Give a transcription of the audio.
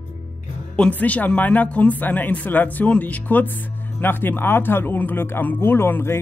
Und sich an meiner Kunst, einer Installation, die ich kurz nach dem Ahrtal-Unglück am Golon